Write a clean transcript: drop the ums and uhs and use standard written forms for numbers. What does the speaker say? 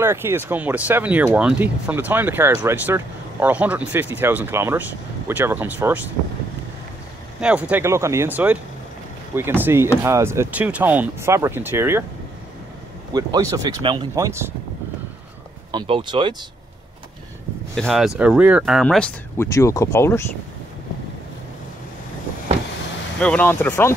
Our Kias come with a 7-year warranty from the time the car is registered, or 150,000 kilometers, whichever comes first. Now if we take a look on the inside, we can see it has a two-tone fabric interior with ISOFIX mounting points on both sides. It has a rear armrest with dual cup holders. Moving on to the front,